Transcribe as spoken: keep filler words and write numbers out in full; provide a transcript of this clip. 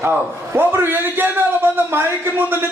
ಹೌದು. ಒಬ್ರು ವೇದಿಕೆ ಮೇಲೆ ಬಂದ ಮಾಹಿತಿ ಮುಂದೆ.